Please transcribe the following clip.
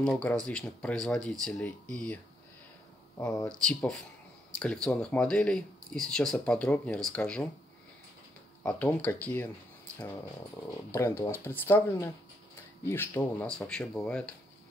Много различных производителей и типов коллекционных моделей. И сейчас я подробнее расскажу о том, какие бренды у нас представлены и что у нас вообще бывает.